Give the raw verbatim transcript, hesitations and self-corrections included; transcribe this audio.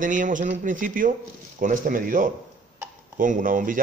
Teníamos en un principio con este medidor. Pongo una bombilla.